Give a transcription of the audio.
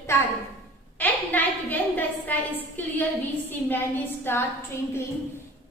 Taare. At night when the sky is clear we see many star twinkling.